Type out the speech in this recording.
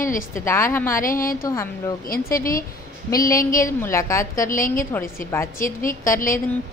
रिश्तेदार हमारे हैं, तो हम लोग इनसे भी मिल लेंगे, मुलाकात कर लेंगे, थोड़ी सी बातचीत भी कर लेंगे।